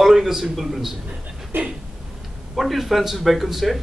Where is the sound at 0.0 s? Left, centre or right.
Centre.